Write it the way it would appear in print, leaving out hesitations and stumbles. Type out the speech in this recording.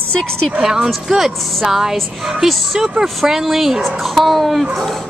60 pounds, good size. He's super friendly, he's calm.